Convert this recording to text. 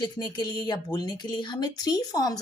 लिखने के लिए या बोलने के लिए हमें 3 फॉर्म्स।